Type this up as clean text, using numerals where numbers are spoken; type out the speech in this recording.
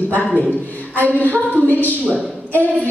Department. I will have to make sure every